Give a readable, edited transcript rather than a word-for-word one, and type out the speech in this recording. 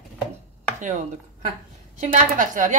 Şey olduk. Heh. Şimdi arkadaşlar.